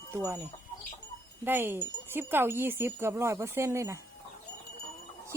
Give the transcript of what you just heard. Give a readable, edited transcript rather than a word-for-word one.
ตัวนี่ ได้19 20เกือบ100%เลยนะ